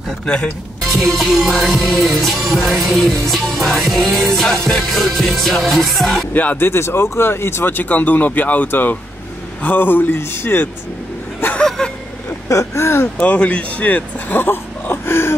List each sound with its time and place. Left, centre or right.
0.3 s speech: centre
0.9 s music: centre
6.3 s speech: left
6.7 s speech: left
11.6 s vehicle: centre
12.4 s speech: left
13.2 s speech: centre; by 15.3 s left